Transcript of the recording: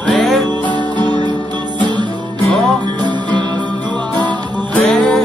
Re, do, re.